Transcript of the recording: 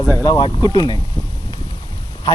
जायला वाट कुठून आहे.